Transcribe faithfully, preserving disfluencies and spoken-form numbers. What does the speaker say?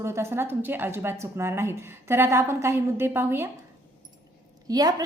सोडवत असताना तुमचे अजिबात चुकणार नाहीत. तर आता आपण काही मुद्दे पाहूया. या.